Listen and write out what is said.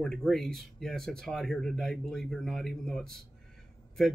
Degrees. Yes, it's hot here today, believe it or not, even though it's February.